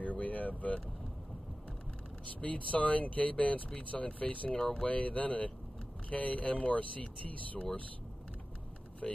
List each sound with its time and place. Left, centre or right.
0.0 s vehicle: left
2.4 s speech: left
4.5 s speech: centre
4.8 s speech: left
9.0 s speech: left